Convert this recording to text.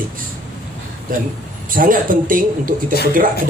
Dan sangat penting untuk kita bergerak ke